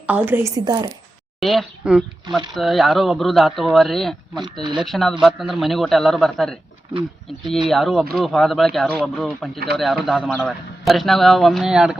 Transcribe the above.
ಆಗ್ರಹಿಸಿದ್ದಾರೆ. ಮತ್ತು ಯಾರೋ ಒಬ್ರು ದಾತ್ ತಗೋವಾರ್ರಿ. ಮತ್ತು ಇಲೆಕ್ಷನ್ ಅದು ಬತ್ತಂದ್ರೆ ಮನೆಗೆ ಒಟ್ಟು ಎಲ್ಲರೂ ಬರ್ತಾರೆ ರೀ. ಈಗ ಯಾರೋ ಒಬ್ರು ಹೋದ ಬಳಕ ಯಾರೋ ಒಬ್ರು ಪಂಚಾಯತ್ ಯಾರು ದಾದ ಮಾಡವಾರ. ವರ್ಷನಾಗ ಒಮ್ಮೆ ಎರಡು.